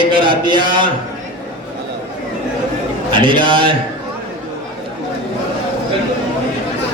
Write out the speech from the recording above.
आतिया आलेला आहे.